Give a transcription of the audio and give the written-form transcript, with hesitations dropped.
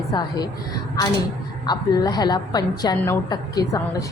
आहे आणि आपल्याला ह्याला 95% चांगलं.